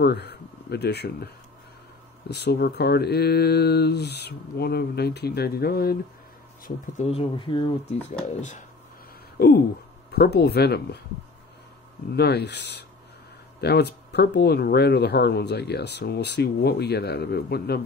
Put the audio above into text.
Edition. The silver card is 1 of 1999. So we'll put those over here with these guys. Ooh, Purple Venom. Nice. Now it's purple and red are the hard ones, I guess. And we'll see what we get out of it. What number?